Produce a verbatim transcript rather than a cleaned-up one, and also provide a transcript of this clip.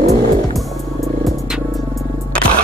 (no speech)